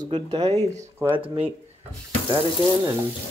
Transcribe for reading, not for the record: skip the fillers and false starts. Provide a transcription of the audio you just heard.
A good day. Glad to meet Dad again and